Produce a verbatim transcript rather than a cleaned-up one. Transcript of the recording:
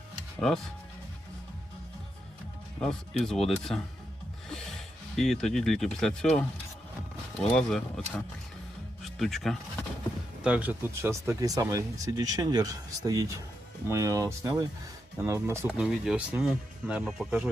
Раз. Раз і зводиться. І тоді тільки після цього вилазить оця штучка. Також тут зараз такий самий C D changer стоїть. Ми його зняли. Я на наступному відео зніму, наверное, покажу.